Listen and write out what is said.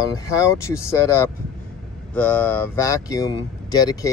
On how to set up the vacuum dedicated.